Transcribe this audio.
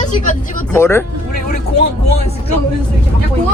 시까지 찍었지. 뭐를? 우리 공항에서.